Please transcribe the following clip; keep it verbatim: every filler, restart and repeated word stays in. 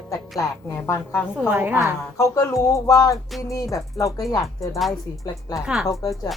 แปลกๆไงบางครั้ง สวยค่ะ เขาอ่าเขาก็รู้ว่าที่นี่แบบเราก็อยากจะได้สีแปลก ค่ะ ๆเขาก็จะ